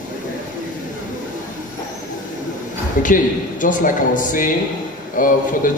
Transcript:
Okay, just like I was saying, for the